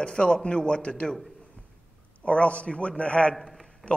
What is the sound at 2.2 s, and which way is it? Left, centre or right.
Speech, left.